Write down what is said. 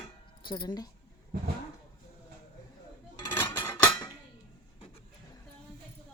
చూడండి.